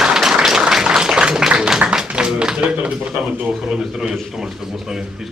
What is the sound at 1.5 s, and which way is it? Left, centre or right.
A man's voice, right.